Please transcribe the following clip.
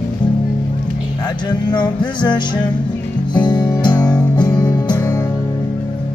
Imagine no possessions.